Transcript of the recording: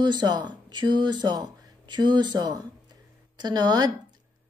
주소, 주소, 주소. Sunod.